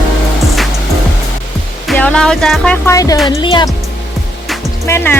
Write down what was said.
เดี๋ยวเราจะค่อยๆเดินเลียบ แม่น้